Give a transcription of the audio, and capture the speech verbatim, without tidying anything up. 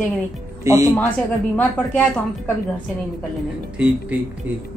देंगे नहीं। और तुम वहाँ से अगर बीमार पड़ के आए तो हम कभी घर से नहीं निकलने देंगे। ठीक ठीक ठीक।